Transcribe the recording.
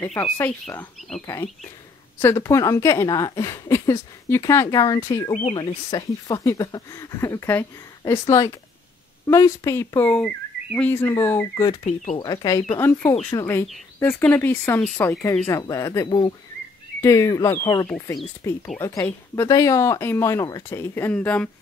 They felt safer, okay? So the point I'm getting at is you can't guarantee a woman is safe either, okay? It's like most people, reasonable, good people, okay? But unfortunately, there's going to be some psychos out there that will do, like, horrible things to people, okay? But they are a minority, and